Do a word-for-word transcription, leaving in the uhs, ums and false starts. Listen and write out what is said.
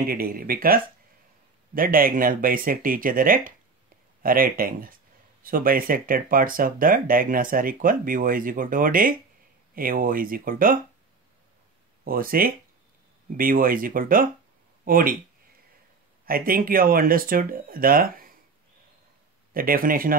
Degree because the diagonal bisect each other at right angles. So bisected parts of the diagonals are equal. B O is equal to O D, A O is equal to O C, B O is equal to O D. I think you have understood the, the definition.